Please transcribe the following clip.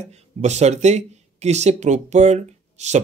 बशर्ते कि इसे प्रॉपर।